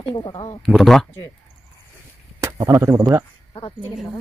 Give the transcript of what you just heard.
Nkaus tom ntug. Phab no tso tej nkaus tom ntug thiab.